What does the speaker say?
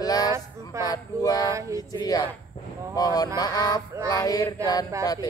1442 Hijriah. Mohon maaf lahir dan batin.